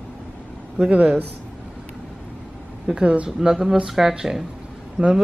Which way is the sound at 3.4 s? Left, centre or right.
Centre.